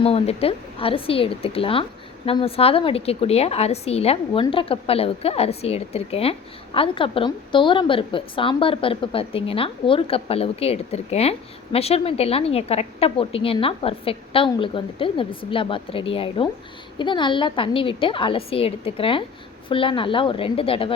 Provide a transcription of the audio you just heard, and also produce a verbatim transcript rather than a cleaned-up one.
நம்ம வந்துட்டு அரிசி எடுத்துக்கலாம். நம்ம சாதம் வடிக்கக்கூடிய அரிசியில் ஒன்றரை கப் அளவுக்கு அரிசி எடுத்திருக்கேன். அதுக்கப்புறம் துவரம் பருப்பு, சாம்பார் பருப்பு பார்த்திங்கன்னா ஒரு கப் அளவுக்கு எடுத்திருக்கேன். மெஷர்மெண்ட் எல்லாம் நீங்கள் கரெக்டாக போட்டிங்கன்னா பர்ஃபெக்டாக உங்களுக்கு வந்துட்டு இந்த பிசிபிளாபாத் ரெடி ஆகிடும். இதை நல்லா தண்ணி விட்டு அலசி எடுத்துக்கிறேன். ஃபுல்லாக நல்லா ஒரு ரெண்டு தடவை.